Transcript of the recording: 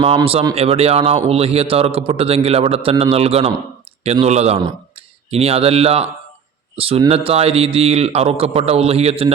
മാംസം എവിടെയാണോ ഉളുഹിയ്യത്ത് അറുക്കപ്പെട്ടതെങ്കിൽ അവിടെ തന്നെ നൽകണം എന്നുള്ളതാണ്. ഇനി അതല്ല, സുന്നത്തായ രീതിയിൽ അറുക്കപ്പെട്ട ഉളുഹിയ്യത്തിന്റെ